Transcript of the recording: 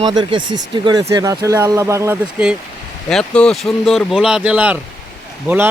আমাদেরকে সৃষ্টি করেছেন। আসলে আল্লাহ বাংলাদেশকে এত সুন্দর ভোলা জেলার ভোলার।